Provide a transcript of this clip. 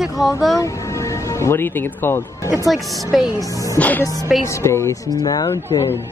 It called though? What do you think it's called? It's like space. It's like a space. Space Mountain.